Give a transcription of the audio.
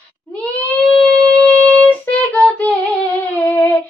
ನೀ ಸಿಗದೆ.